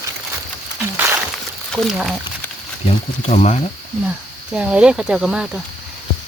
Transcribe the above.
คนว่า เพียงคนเจ้ามาแล้ว น่ะแจ้งเลยเด้เขาเจ้าก็มาตัว